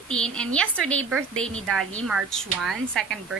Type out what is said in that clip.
And yesterday, birthday ni Dolly, March 1, second birthday.